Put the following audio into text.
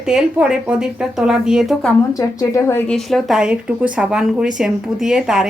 তেল পরে প্রদীপটা তোলা দিয়ে তো কেমন চটচটে হয়ে গিয়েছিলো, তাই একটুকু সাবান গুঁড়ি শ্যাম্পু দিয়ে তার।